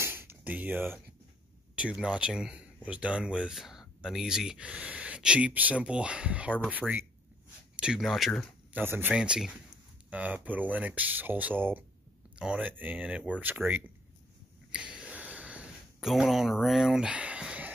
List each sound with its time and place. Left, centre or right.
0.0 s a sound: right
2.0 s speech: centre
7.7 s a sound: centre
8.0 s speech: centre
8.7 s speech: right
9.1 s speech: centre
12.4 s speech: centre
14.7 s sniff: centre
16.0 s speech: centre
17.1 s a sound: centre